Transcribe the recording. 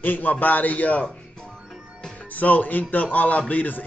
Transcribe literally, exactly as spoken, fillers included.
Ink my body up. So inked up, all I bleed is.